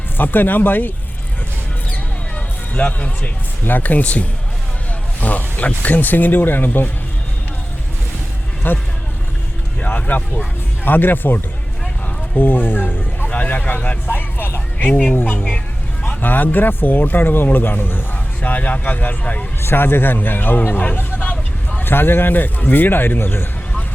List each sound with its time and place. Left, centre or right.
0.2 s speech: left
2.7 s speech: left
3.6 s speech: left
8.7 s speech: left
9.8 s speech: left
12.4 s speech: left
13.2 s speech: left
14.1 s vehicle: left
16.0 s speech: left
19.2 s speech: left
19.6 s speech: left